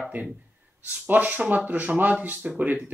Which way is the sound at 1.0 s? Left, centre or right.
Right.